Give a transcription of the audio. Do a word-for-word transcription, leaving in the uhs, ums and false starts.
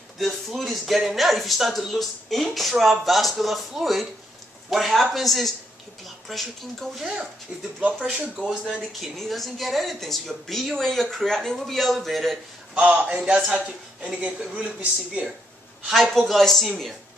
The fluid is getting out. If you start to lose intravascular fluid, what happens is your blood pressure can go down. If the blood pressure goes down, the kidney doesn't get anything. So your B U N, your creatinine will be elevated, uh, and that's how you, and it can really be severe. Hypoglycemia.